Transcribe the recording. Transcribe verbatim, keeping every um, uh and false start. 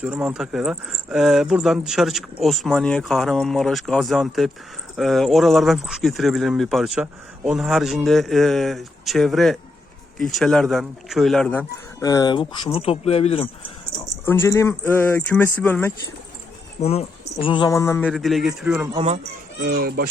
İstiyorum Antakya'da. Ee, buradan dışarı çıkıp Osmaniye, Kahramanmaraş, Gaziantep, e, oralardan kuş getirebilirim bir parça. Onun haricinde e, çevre ilçelerden, köylerden e, bu kuşumu toplayabilirim. Önceliğim e, kümesi bölmek. Bunu uzun zamandan beri dile getiriyorum ama e, baş